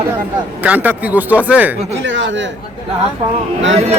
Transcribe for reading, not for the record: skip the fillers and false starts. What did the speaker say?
কানটাত কি গোস্ত আছে? কি লেখা আছে?